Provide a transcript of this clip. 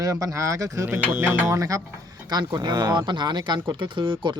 ดิมปัญหาก็คือเป็นกดแนวนอนนะครับ การกดแนวนอนปัญหาในการกดก็คือกด